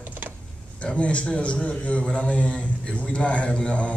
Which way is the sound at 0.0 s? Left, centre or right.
Right.